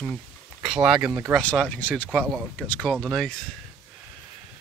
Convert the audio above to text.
Some clag in the grass out, you can see there's quite a lot gets caught underneath.